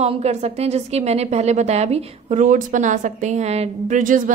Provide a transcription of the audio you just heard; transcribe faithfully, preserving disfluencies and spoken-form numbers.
कर सकते हैं, जैसे कि मैंने पहले बताया भी, रोड्स बना सकते हैं, ब्रिजेस।